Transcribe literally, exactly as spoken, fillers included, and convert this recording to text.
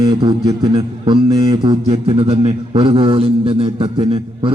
പൂജ്യത്തിന്, ഒന്നേ പൂജ്യത്തിന് തന്നെ ഒരു ഗോളിന്റെ നേട്ടത്തിന് ഒരു.